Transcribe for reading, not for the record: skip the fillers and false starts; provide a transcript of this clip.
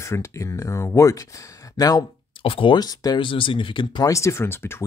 In work. Now, of course, there is a significant price difference between